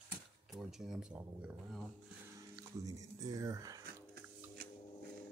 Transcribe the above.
Door jambs all the way around, including in there.